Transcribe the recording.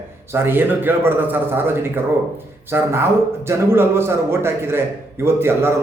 Sir, ಏನು ಕೇಳಬಾರ್ದ sir ಸಾರ್ವಜನಿಕರು? Sir, ನಾವು ಜನಗಳು ಅಲ್ವಾ ಸರ್ ಓಟ್ ಹಾಕಿದರೆ? ಇವತ್ತು ಎಲ್ಲರೂ.